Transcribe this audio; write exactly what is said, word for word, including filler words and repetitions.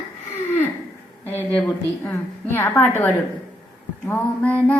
ഏ കുട്ടി. ഉം. ഇനി ആ പാട്ട് പാടി കൊടുക്ക്. ഓമന.